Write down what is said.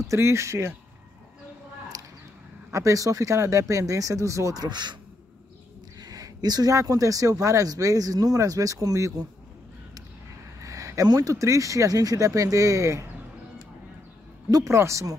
Triste a pessoa ficar na dependência dos outros. Isso já aconteceu várias vezes, inúmeras vezes comigo. É muito triste a gente depender do próximo.